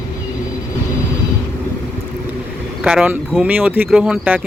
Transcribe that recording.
কারণ ভূমি অধিগ্রহণটা